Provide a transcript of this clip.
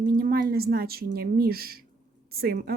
Мінімальне значення між цим.